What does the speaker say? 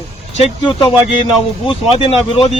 ಶಕ್ತಿಯುತವಾಗಿ ನಾವು ಭೂ ಸ್ವಾಧೀನ ವಿರೋಧಿ.